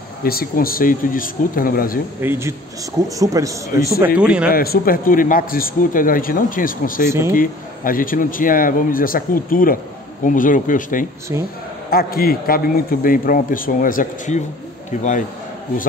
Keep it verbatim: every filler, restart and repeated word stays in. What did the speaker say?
Esse conceito de scooter no Brasil. E de super, Isso, super Touring, né? É, Super Touring, Max Scooter, a gente não tinha esse conceito Sim. aqui. A gente não tinha, vamos dizer, essa cultura como os europeus têm. Sim. Aqui cabe muito bem para uma pessoa, um executivo, que vai usar.